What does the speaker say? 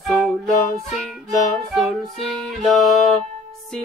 سل لا سی لا سل سی لا. سی.